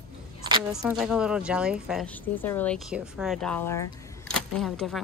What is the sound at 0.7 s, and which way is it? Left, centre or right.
A woman's voice, centre.